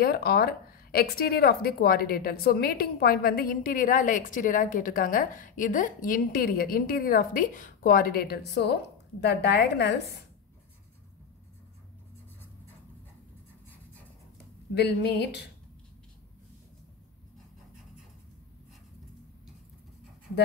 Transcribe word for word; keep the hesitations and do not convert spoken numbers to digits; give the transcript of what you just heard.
Or exterior of the quadrilateral. So meeting point வந்து இன்டீரியரா இல்லை எக்ஸ்டீரியரா கேட்டிருக்காங்க. இது interior, interior of the quadrilateral. So the diagonals will meet.